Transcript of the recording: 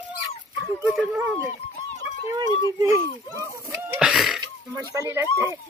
Coucou tout le monde. Et ouais les bébés. On mange pas les lacets.